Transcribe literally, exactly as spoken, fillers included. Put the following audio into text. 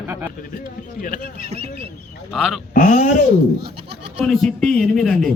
ఆరు. ఆరు. చిట్టి ఎనిమిది అండి.